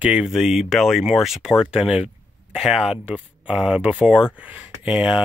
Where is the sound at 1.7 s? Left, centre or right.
Centre.